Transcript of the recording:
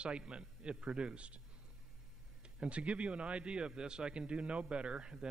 Excitement it produced. And to give you an idea of this, I can do no better than